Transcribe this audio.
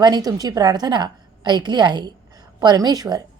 देवाने तुमची प्रार्थना ऐकली आहे. परमेश्वर.